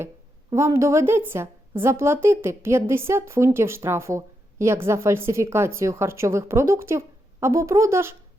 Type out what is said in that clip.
Вам доведеться заплатити 50 фунтів штрафу, як за фальсифікацію харчових продуктів або продаж.